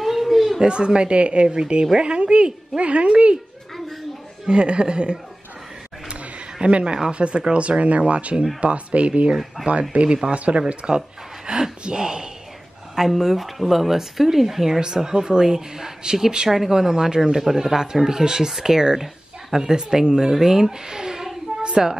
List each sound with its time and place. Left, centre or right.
0.0 s a sound: centre
0.6 s speech: right
4.5 s speech: right
6.6 s speech: right
11.0 s a sound: centre
11.8 s speech: centre
16.4 s a woman's voice: centre; by 21.9 s right